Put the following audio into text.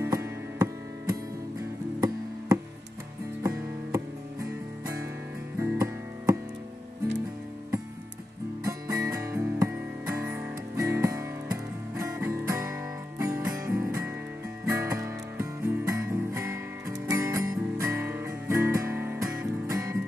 (no speech)